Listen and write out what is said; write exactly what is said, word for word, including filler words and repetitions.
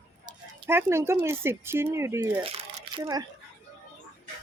แพ็คหนึ่งก็มีสิบชิ้นอยู่ดีอะใช่ไหม